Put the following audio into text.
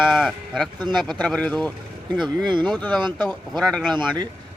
ರಕ್ತದಿಂದ ಪತ್ರ ಬರೆಯೋದು, ಹಿಂಗೆ ವಿನೂತನವಂಥ ಹೋರಾಟಗಳನ್ನು ಮಾಡಿ.